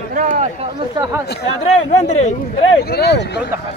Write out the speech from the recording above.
يا درين، وين درين؟ درين.